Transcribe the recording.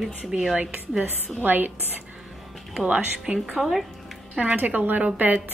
It to be like this light blush pink color. Then I'm gonna take a little bit